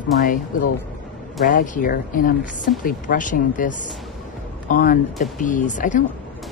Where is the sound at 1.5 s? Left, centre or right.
Left.